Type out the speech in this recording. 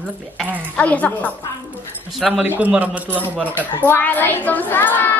Oh iya, sok sok. Assalamualaikum warahmatullahi wabarakatuh. Waalaikumsalam.